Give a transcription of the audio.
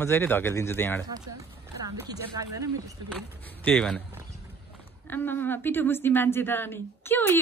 म जहिले धकेलिदिन्छु त्यहाँबाट। तर हामीले खिचेर राख्दैन नि त्यस्तो फेरि। त्यही भने। आमामा, पिठो मुस्ने मान्छे त अनि के हो यो?